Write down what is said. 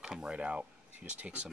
Come right out. If you just take some